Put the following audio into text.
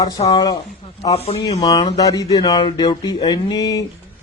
سال اپنی ایمانداری دے نال ڈیوٹی اینی۔